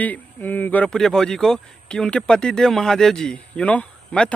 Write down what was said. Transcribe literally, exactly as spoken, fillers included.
गोरखपुरिया भौजी को कि उनके पति देव महादेव जी, you know मैं।